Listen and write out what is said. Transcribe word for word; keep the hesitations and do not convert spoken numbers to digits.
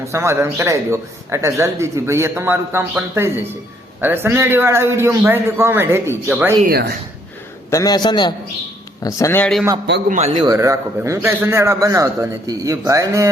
સમાધાન કરાવી દો, એટલે જલ્દીથી ભાઈ એ તમારું કામ પણ થઈ જશે. હવે સનેડીવાળા વિડીયો ભાઈની કોમેન્ટ હતી કે ભાઈ, તમે છે ને સનેડીમાં પગમાં લીવર રાખો. ભાઈ, હું કઈ સનેડા બનાવતો નથી. એ ભાઈને.